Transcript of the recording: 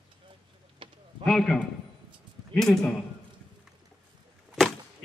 Walka. Minuta.